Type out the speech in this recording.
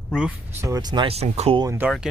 Roof, so it's nice and cool and dark.